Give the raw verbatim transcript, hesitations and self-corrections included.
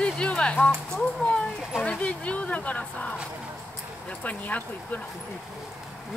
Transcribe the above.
でじゅうまい。ひゃくまい。これでじゅうだからさ、やっぱりにひゃくいくら。